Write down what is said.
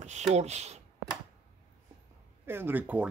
Source and record.